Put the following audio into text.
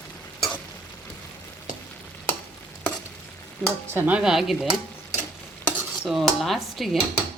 ಇವಾಗ ಚೆನ್ನಾಗಾಗಿದೆ. ಸೊ ಲಾಸ್ಟಿಗೆ.